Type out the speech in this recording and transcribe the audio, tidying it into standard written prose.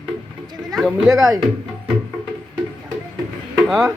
जमले काय? हा.